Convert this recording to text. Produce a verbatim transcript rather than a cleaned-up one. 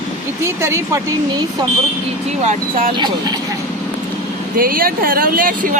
कितीतरी पटींनी समृद्धीची वाटचाल होय. ध्येय ठरवल्याशिवाय.